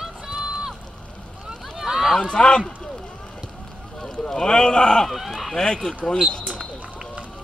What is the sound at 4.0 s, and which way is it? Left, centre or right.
Speech, centre.